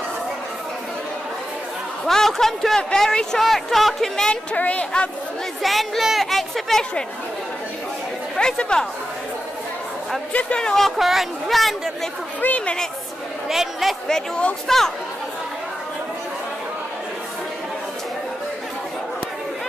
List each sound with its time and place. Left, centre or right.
2.0 s speech: centre
4.3 s a woman's voice: left
5.6 s a child's voice: centre
8.4 s speech: centre
10.3 s speech: centre
11.0 s a child's voice: centre
12.4 s a woman's voice: left
13.5 s a man's voice: centre
14.0 s speech: centre